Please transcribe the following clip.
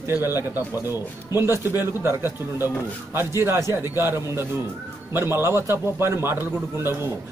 వెళ్ళక తప్పదు. ముందస్తు బెయిలుకు దరఖాస్తులుండవు, అర్జీ రాసే అధికారం ఉండదు. మరి మళ్ళా వచ్చా పోపా అని మాటలు కొడుకుండవు.